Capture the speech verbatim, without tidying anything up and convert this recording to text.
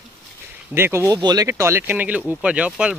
देखो वो बोले कि टॉयलेट करने के लिए ऊपर जाओ, पर।